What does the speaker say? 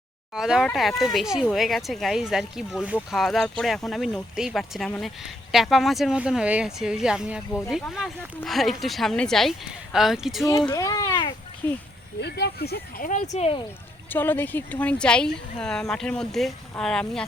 খাওয়া দাওয়াটা এত বেশি হয়ে গেছে গাইজ, আর কি বলবো। খাওয়া দাওয়ার পরে এখন আমি নড়তেই পারছি না, মানে ট্যাপা মাছের মতন হয়ে গেছে। ওই যে আমি আর বৌদি একটু সামনে যাই, কিছু কি এই দেখ কিসে খাই ফেলছে। চলো দেখি একটুখানি যাই মাঠের মধ্যে। আর আমি।